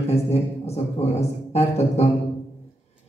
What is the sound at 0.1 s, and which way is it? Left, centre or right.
A man's voice, left.